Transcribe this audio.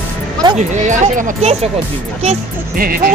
Ya, selamat Kiss. Kiss.